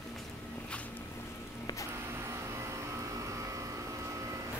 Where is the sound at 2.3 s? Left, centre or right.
Right.